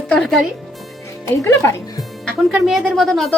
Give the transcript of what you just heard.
তরকারি, এইগুলো পারি। এখনকার মেয়েদের মতন অত।